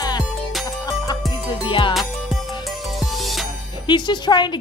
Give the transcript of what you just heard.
He says, yeah. He's just trying to